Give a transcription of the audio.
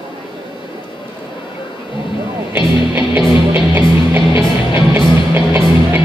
(no speech)